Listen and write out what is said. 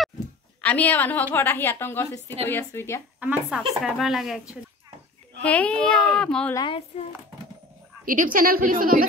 আমি এই মানুহৰ ঘৰত আহি আতংক সৃষ্টি কৰি আছো এতিয়া। আমাক ছাবস্ক্ৰাইবাৰ লাগে একচুৱেলি। সেয়া মই ওলাই আছো। ইউটিউব চেনেল খুলিছো, গম।